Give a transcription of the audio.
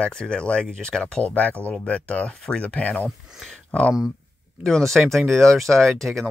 Back through that leg, you just got to pull it back a little bit to free the panel. Doing the same thing to the other side, taking the